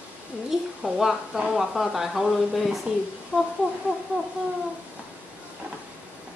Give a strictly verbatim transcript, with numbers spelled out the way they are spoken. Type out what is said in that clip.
咦，好啊，等我畫翻個大口女俾佢先。呵呵呵呵呵。